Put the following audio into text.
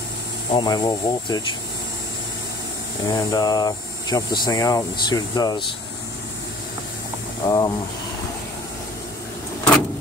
All my low voltage, and jump this thing out and see what it does.